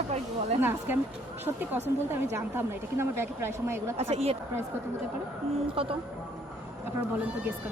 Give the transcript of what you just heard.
না, আজকে আমি সত্যি কসম বলতে আমি জানতাম না এটা, কিন্তু আমার ব্যাগে প্রায় সময় এগুলো। আচ্ছা, ইয়ে প্রাইস কত হতে পারে? কত? আপনারা বলেন তো, গেস করেন।